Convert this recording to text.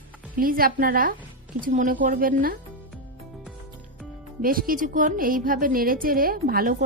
Please আপনারা কিছু মনে করবেন না। বেশ কিছুক্ষণ এইভাবে নেড়ে চেড়ে ভালো।